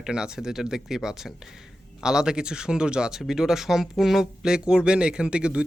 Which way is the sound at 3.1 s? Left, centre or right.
Centre.